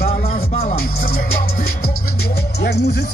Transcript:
Balans, balans. Jak muzycy.